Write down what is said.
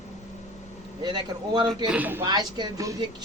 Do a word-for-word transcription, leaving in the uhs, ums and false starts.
এই দেখেন ওভারঅলটি এরকম বাইশ ক্যারেট জরি দিয়ে। কি।